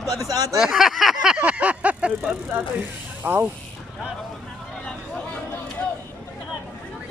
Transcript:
Pati sa atin. Pati sa atin. Aw.